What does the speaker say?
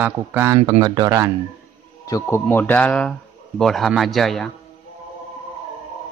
Lakukan pengedoran, cukup modal bolham aja ya.